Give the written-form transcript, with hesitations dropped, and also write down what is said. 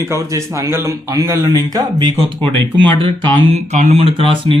Cover చేసిన అంగళ్ళను ఇంకా B Kothakota ఎక్కువ మాట కాండ్లమడు క్రాస్.